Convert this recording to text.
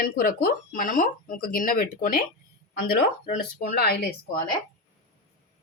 కూరకు మనము ఒక గిన్నె పెట్టుకొని అందులో 2 స్పూన్ల ఆయిల్ వేసుకోవాలి.